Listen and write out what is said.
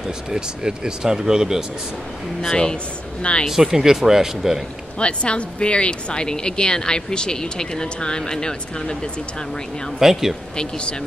It's time to grow the business. Nice, nice. It's looking good for Ashley Bedding. Well, it sounds very exciting. Again, I appreciate you taking the time. I know it's kind of a busy time right now. Thank you. Thank you so much.